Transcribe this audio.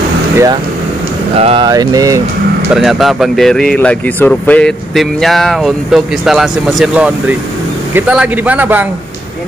Ya, ini ternyata Bang Dery lagi survei timnya untuk instalasi mesin laundry. Kita lagi di mana, Bang?